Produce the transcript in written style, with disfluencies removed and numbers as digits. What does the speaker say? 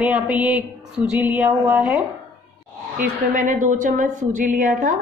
यहाँ पे ये सूजी लिया हुआ है, इसमें मैंने 2 चम्मच सूजी लिया था।